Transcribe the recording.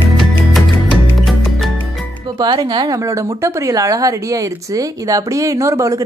இப்போ பாருங்க, நம்மளோட முட்டை பொரியல் அழகா ரெடி ஆயிருச்சு. இதை அப்படியே இன்னொரு பவுலுக்கு